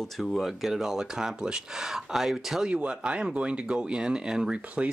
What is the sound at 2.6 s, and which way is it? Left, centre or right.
Speech, right.